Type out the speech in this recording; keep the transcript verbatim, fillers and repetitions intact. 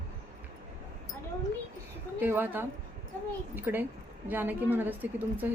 तेव्हा आता इकडे जानकी म्हणत असते की तुमचं.